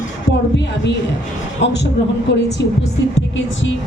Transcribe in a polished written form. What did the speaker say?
পর্বে আমি অংশগ্রহণ করেছি, উপস্থিত থেকেছি।